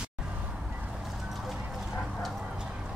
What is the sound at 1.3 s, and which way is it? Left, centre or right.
Clip-clop, centre.